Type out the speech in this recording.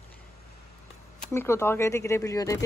Mikrodalgaya da girebiliyor dedi.